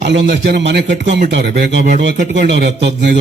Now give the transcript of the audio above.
ಅಲ್ಲೊಂದಷ್ಟು ಜನ ಮನೆ ಕಟ್ಕೊಂಡ್ಬಿಟ್ಟವ್ರೆ, ಬೇಕೋ ಬೇಡವೋ ಕಟ್ಕೊಂಡವ್ರೆ 10-15.